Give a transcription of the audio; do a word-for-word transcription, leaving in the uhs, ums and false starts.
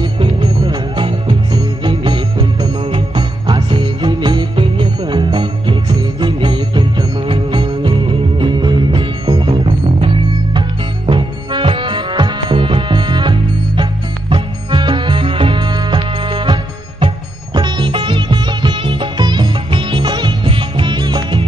Penyapa, miksi jili pentamang, asi jili penyapa, miksi jili pentamang.